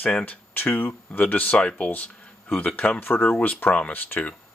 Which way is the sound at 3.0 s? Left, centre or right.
Left.